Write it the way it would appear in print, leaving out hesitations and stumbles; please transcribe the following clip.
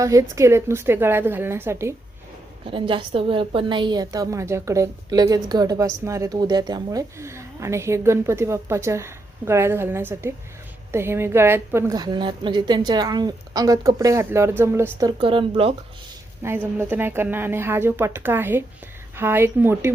हेच केलेत नुसते गळ्यात घालण्यासाठी, कारण जास्त वेळ पण नाही आहे आता माझ्याकडे, लगेच घट बसणार आहेत उद्या त्यामुळे. आणि हे गणपती बाप्पाच्या गळ्यात घालण्यासाठी, तर हे मी गळ्यात पण घालणार, म्हणजे त्यांच्या अंगात कपडे घातल्यावर जमलंच तर करण ब्लॉग, नाही जमलं तर नाही करणार. आणि हा जो पटका आहे हा एक मोठी.